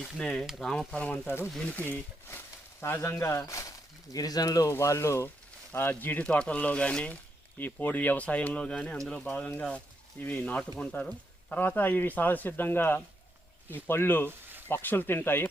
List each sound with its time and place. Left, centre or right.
0.2 s speech: centre
0.9 s speech: centre; by 4.7 s left
4.7 s speech: left
6.2 s speech: centre; by 15.4 s left